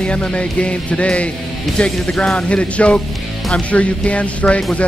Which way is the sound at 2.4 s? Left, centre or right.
Left.